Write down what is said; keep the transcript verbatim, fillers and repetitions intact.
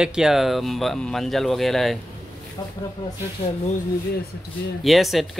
क्या मंजल वगैरह है? सब पूरा पूरा सेट है, लूज में भी है, सेट भी है। ये सेट।